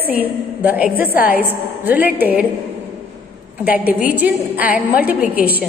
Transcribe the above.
See the exercise related that division and multiplication.